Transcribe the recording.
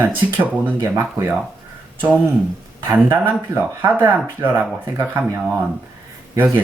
지켜보는 게 맞고요. 좀 단단한 필러, 하드한 필러라고 생각하면 여기에.